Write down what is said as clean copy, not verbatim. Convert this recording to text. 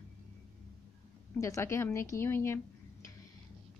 जैसा कि हमने की हुई है।